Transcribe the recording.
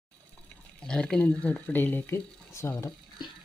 എല്ലാവർക്കും ഇന്നത്തെ വീഡിയോയിലേക്ക് സ്വാഗതം.